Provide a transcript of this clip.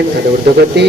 তাহলে ঊর্ধ্বগতি।